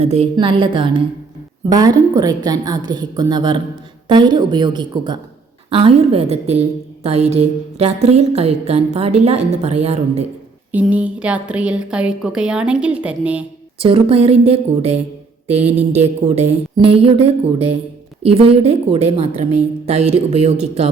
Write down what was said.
നല്ലതാണ്. ഭാരം കുറയ്ക്കാൻ ആഗ്രഹിക്കുന്നവർ തൈര് ഉപയോഗിക്കുക. ആയുർവേദത്തിൽ തൈര് രാത്രിയിൽ കഴിക്കാൻ പാടില്ല എന്ന് പറയാറുണ്ട്. ഇനി രാത്രിയിൽ കഴിക്കുകയാണെങ്കിൽ തന്നെ ചെറുപയറിൻ്റെ കൂടെ, തേനിൻ്റെ കൂടെ, നെയ്യുടെ കൂടെ, ഇവയുടെ കൂടെ മാത്രമേ തൈര് ഉപയോഗിക്കാവൂ.